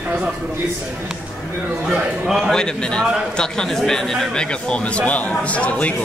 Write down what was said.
Wait a minute, Duck Hunt is banned in Omega form as well. This is illegal.